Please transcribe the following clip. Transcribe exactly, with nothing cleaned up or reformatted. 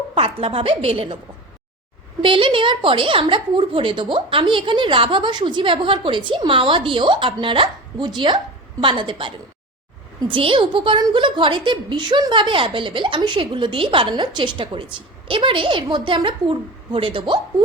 পাতলাভাবে বেলে নেব। বেলে নেওয়ার পরে আমরা পুর ভরে দেবো। আমি এখানে রাভা বা সুজি ব্যবহার করেছি, মাওয়া দিয়েও আপনারা গুজিয়া বানাতে পারেন। যে উপকরণগুলো ঘরেতে ভীষণভাবে অ্যাভেলেবেল, আমি সেগুলো দিয়েই বানানোর চেষ্টা করেছি। এবারে এর মধ্যে আমরা পুর ভরে দেবো। পুর।